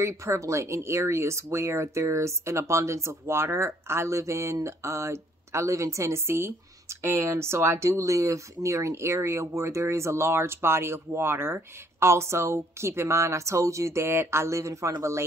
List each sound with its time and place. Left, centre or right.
0.0 s speech: right